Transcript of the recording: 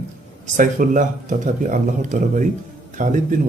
সাইফুল্লাহ তথাপি আল্লাহর তরবারি খালিদ বিন।